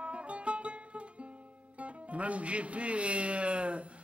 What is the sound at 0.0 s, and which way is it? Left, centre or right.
Music, right.